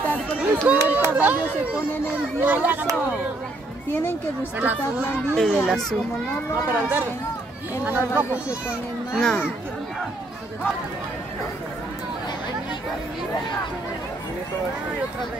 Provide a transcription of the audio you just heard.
Porque si no el caballo se pone nervioso. Tienen que respetar la línea. El del azul. Como no lo hacen, el caballo se pone mal. No.